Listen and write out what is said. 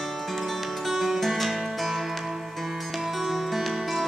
(no speech)